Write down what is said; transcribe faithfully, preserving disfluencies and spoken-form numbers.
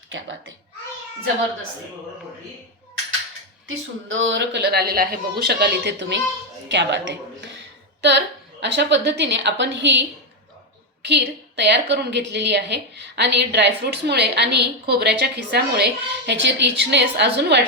क्या बात आहे, जबरदस्त, किती सुंदर कलर आलेला आहे, बघू शकाल इथे तुम्ही. क्या बात आहे. तर अशा पद्धतीने आपण ही खीर तयार करून घेतलेली आहे आणि ड्रायफ्रुट्समुळे आणि खोबऱ्याच्या खिसामुळे ह्याची रिचनेस अजून वाढ.